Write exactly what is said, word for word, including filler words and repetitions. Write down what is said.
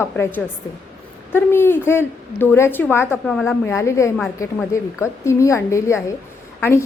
वापरायची असते. तर मी इथे दोऱ्याची वात आपल्याला मला मिळालेली आहे मार्केटमध्ये विकत, ती मी आणलेली आहे आणि.